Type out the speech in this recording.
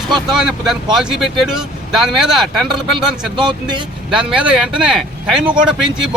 తీసుకొస్తామని దాని పాలసీ పెట్టాడు. దాని మీద టెండర్ల పిల్లడానికి సిద్ధం అవుతుంది. దాని మీద వెంటనే టైం కూడా పెంచి.